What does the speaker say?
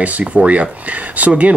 Nicely for you. So again,